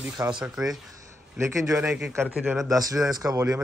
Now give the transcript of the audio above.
दिखा सक रहे, लेकिन जो है ना एक एक करके जो है ना 10 डिज़ाइन का वॉल्यूम है।